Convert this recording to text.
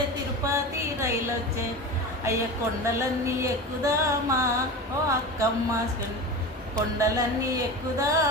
తిరుపతి రైలొచ్చే, అయ్య కొండలన్నీ ఎక్కుదామా ఓ అక్కమ్మ, కొండలన్నీ ఎక్కుదా.